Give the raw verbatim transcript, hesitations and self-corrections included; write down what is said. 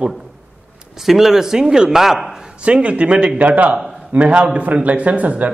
Similarly, a single map, single thematic data may have different, like census data.